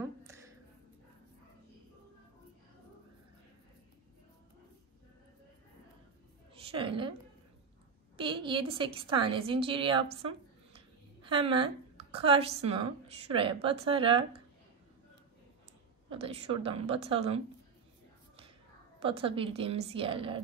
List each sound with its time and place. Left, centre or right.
0.0 s a sound: centre
6.6 s a sound: centre
8.2 s a woman's voice: centre
11.2 s a woman's voice: centre
16.1 s a woman's voice: centre
18.9 s a woman's voice: centre